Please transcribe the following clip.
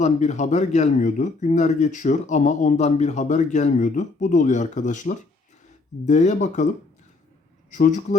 Bir haber gelmiyordu. Günler geçiyor ama ondan bir haber gelmiyordu. Bu da oluyor arkadaşlar. D'ye bakalım. Çocuklar.